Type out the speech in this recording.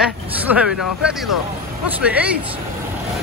Slurring already, look. Must be eat.